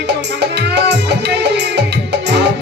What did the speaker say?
ಮಗನ.